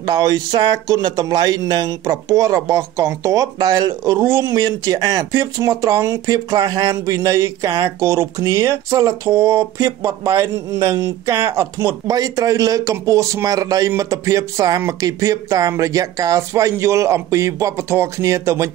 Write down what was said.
ដោយសារគុណតម្លៃនិងប្រព័ន្ធរបស់កងទ័ពដែលរួមមានជាអាទិ៍ ភាពស្មោះត្រង់ ភាពក្លាហាន វិន័យ ការគោរពគ្នា សីលធម៌ ភាពបត់បែន និងការអត់ធ្មត់។ 3 ត្រូវលើកកម្ពស់ស្មារតីមិត្តភាពសាមគ្គីភាពតាមរយៈការស្វែងយល់អំពីវប្បធម៌គ្នាទៅវិញ។